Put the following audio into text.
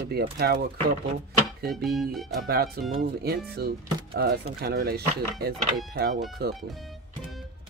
Could be a power couple. Could be about to move into some kind of relationship as a power couple.